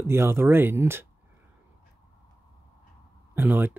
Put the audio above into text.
At the other end, and I